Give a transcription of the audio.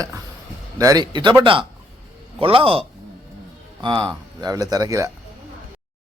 Daddy ഇഷ്ടപ്പെട്ടാ? കൊള്ളാവോ? ആ, രാവിലെ തിരക്കില്ല.